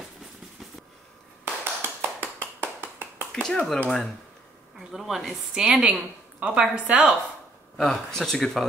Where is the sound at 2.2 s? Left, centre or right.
Centre.